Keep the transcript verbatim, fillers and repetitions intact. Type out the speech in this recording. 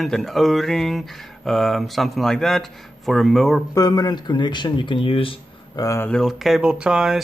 An O-ring, um, something like that. For a more permanent connection, you can use uh, little cable ties.